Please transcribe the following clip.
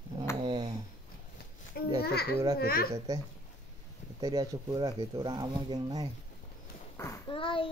Diacuk heula kitu teteh. Teteh diacuk heula kitu urang among jeung nae.